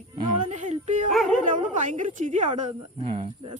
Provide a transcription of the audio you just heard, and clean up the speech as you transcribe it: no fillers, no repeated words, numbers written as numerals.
അവളെന്നെ ഹെൽപ്പ് ചെയ്യാൻ അവള് ഭയങ്കര ചിരി അവിടെ നിന്ന്.